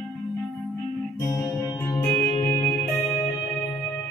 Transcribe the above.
(no speech)